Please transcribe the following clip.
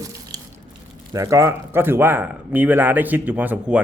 นะก็ถือว่ามีเวลาได้คิดอยู่พอสมควร